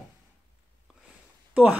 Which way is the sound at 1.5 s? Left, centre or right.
Centre.